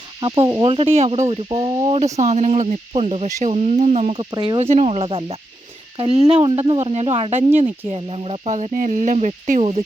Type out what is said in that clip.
അപ്പോൾ ഓൾറെഡി അവിടെ ഒരുപാട് സാധനങ്ങൾ നിൽപ്പുണ്ട്, പക്ഷേ ഒന്നും നമുക്ക് പ്രയോജനമുള്ളതല്ല. എല്ലാം ഉണ്ടെന്ന് പറഞ്ഞാലും അടഞ്ഞ് നിൽക്കുക എല്ലാം കൂടെ. അപ്പോൾ അതിനെല്ലാം വെട്ടി ഒതുക്കി.